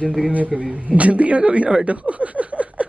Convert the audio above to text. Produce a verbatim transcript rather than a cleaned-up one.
जिंदगी में कभी भी। जिंदगी में कभी ना बैठो।